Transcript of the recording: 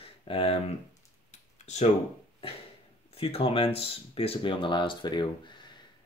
So, a few comments basically on the last video.